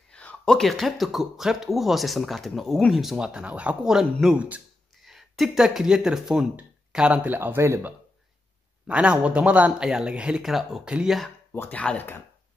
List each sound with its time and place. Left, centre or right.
0.1 s a sound: centre
0.5 s speech: centre
7.3 s speech: right
8.8 s speech: centre
9.7 s speech: centre
11.5 s speech: left